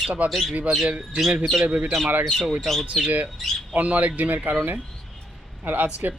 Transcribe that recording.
বাদে গিরিবাজের ডিমের ভিতরে বেবিটা মারা গেছে, ওইটা হচ্ছে যে অন্য আরেক ডিমের কারণে। আর আজকে